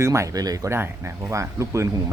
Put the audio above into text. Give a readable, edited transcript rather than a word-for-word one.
ซื้อใหม่ไปเลยก็ได้นะเพราะว่าลูกปืนของผม